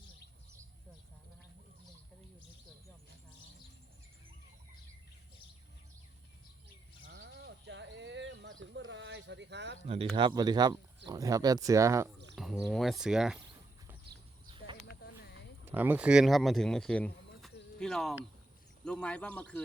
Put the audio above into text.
ส่วนศาลาอีกหนึ่งก็จะอยู่ในสวนหย่อมนะคะ อ้าวจ่าเอมมาถึงเมื่อไรสวัสดีครับ สวัสดีครับสวัสดีครับสวัสดีครับแอดเสือครับโอ้โหแอดเสือ จะเอ็มมาตอนไหน มาเมื่อคืนครับมาถึงเมื่อคืน พี่รอม รู้ไหมว่าเมื่อคืน